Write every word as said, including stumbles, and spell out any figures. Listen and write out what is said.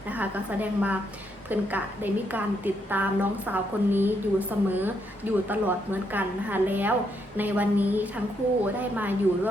นะคะก็แสดงมาเพิ่นกะได้มีการติดตามน้องสาวคนนี้อยู่เสมออยู่ตลอดเหมือนกันนะคะแล้วในวันนี้ทั้งคู่ได้มาอยู่ร่วม